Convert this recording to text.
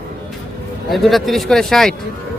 এই দুটা 30 করে 60।